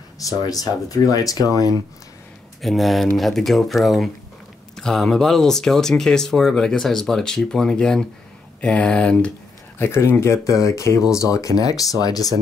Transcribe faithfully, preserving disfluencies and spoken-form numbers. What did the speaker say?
So I just have the three lights going, and then had the GoPro. Um, I bought a little skeleton case for it, but I guess I just bought a cheap one again, and I couldn't get the cables to all connect, so I just ended